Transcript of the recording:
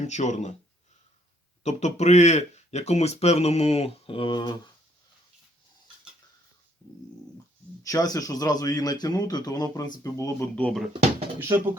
Чорна. Тобто при якомусь певному часі, що зразу її натягнути, то воно, в принципі, було б добре. І ще поки.